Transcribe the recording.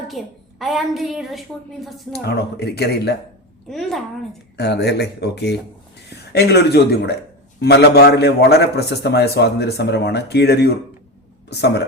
I am the leader, shoot me first. ആണോ? എനിക്കറിയില്ല. എന്താണിത്? അതെ അല്ലേ? ഓക്കെ, എങ്കിലൊരു ചോദ്യം കൂടെ. മലബാറിലെ വളരെ പ്രശസ്തമായ സ്വാതന്ത്ര്യ സമരമാണ് കീഴരിയൂർ സമരം.